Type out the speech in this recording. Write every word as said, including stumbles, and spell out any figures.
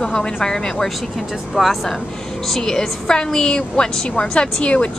A home environment where she can just blossom. She is friendly once she warms up to you, which